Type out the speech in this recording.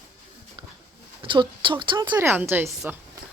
저 창틀에 앉아있어.